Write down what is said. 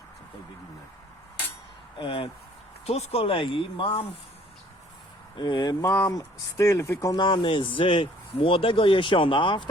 Cokolwiek innego. Tu z kolei mam styl wykonany z młodego jesiona. W